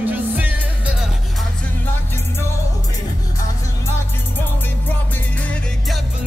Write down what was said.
Just sit there, acting like you know me, acting like you only brought me here to get.